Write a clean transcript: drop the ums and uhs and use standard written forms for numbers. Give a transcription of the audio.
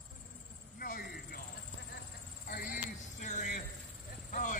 No, you don't. Are you serious? Oh,